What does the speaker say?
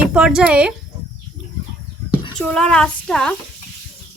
এই পর্যায়ে চুলার আঁচটা।